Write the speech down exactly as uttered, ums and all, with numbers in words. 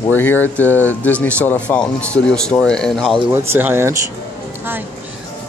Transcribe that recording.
We're here at the Disney Soda Fountain Studio Store in Hollywood. Say hi, Ange. Hi.